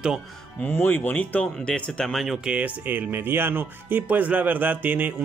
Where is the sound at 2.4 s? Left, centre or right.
Right.